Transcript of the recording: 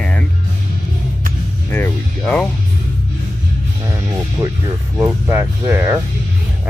And there we go. And we'll put your float back there.